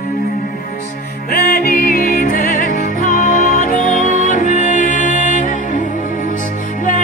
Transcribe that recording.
Venite, adoremus.